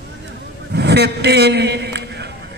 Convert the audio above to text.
15.